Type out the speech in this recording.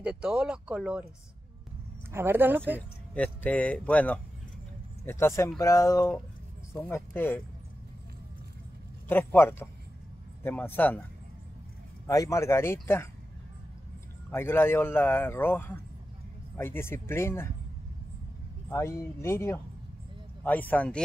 De todos los colores. A ver, don Lupe. Bueno, está sembrado, son 3 cuartos de manzana. Hay margarita, hay gladiola roja, hay disciplina, hay lirio, hay sandía.